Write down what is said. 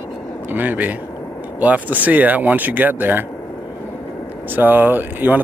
Maybe. We'll have to see it once you get there. So, you want to